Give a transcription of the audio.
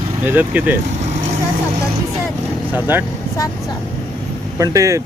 ह्याच्यात किती आहेत? 7-8 पीस आहेत. 7-8? 7-7. पण ते.